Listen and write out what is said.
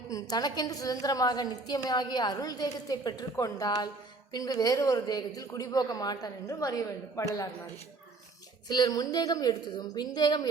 தனக்கென்று சுதந்திரமாக நித்தியமாகிய அருள் தேகத்தை பெற்றுக்கொண்டால் பின்பு வேறு ஒரு தேகத்தில் குடிபோக மாட்டான் என்றும் அறிய வேண்டும். வள்ளலார் மாதிரி சிலர் முன்தேகம் எடுத்ததும் பின்தேகம்.